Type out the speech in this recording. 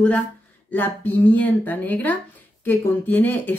Duda, la pimienta negra, que contiene